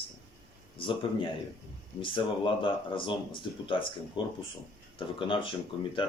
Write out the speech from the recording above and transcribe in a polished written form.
Запевняю, місцева влада разом з депутатським корпусом та виконавчим комітетом.